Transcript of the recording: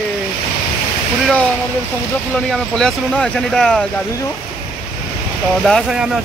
ପୁରୀର ଆମର ଯେନ୍ ସମୁଦ୍ର କୂଳ ନିକେ ଆମେ ପଲେଇ ଆସିଲୁ ନା, ଏଛେନ୍ ଇଟା ଗାଧୁଛୁ। ତ ଦାଦା ସାଙ୍ଗେ ଆମେ।